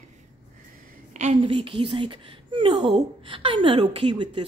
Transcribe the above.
And Vicky's like, no, I'm not okay with this.